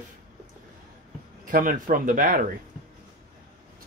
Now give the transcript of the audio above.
Coming from the battery.